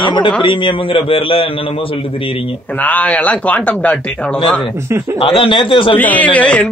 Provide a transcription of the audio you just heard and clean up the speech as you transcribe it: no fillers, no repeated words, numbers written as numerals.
நீங்க மட்டும் பிரீமியம்ங்கிற பேர்ல என்னென்னமோ சொல்லிட்டு திரியுறீங்க. நாங்கெல்லாம் குவாண்டம் டாட், அவ்வளவுதான். அதான் நேத்தே சொல்லிட்டேன்.